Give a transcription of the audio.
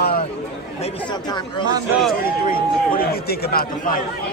Maybe sometime early 2023. What do you think about the fight?